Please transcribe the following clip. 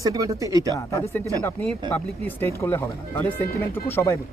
Sentiment হচ্ছে এইটা। না, তাদের সেন্টিমেন্ট আপনি পাবলিকলি স্টেট করলে হবে না, তাদের সেন্টিমেন্টটুকু সবাই।